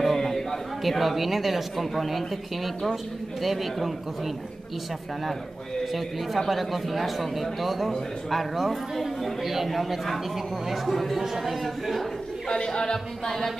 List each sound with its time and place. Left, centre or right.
0.0 s chatter: centre
0.8 s speech: centre
5.9 s speech: centre
11.1 s speech: centre
12.4 s speech: left